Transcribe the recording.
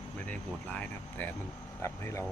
ไม่ได้โหดร้ายนะครับ แต่มันทำให้เรา